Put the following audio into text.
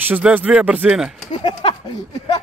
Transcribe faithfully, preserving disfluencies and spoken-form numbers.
šezdeset dvije brzine.